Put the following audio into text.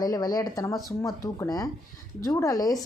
காலையில் விளையாட்டுத்தனமாக சும்மா தூக்குனேன். Judah lace.